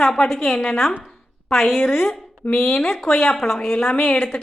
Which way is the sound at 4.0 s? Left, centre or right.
Left.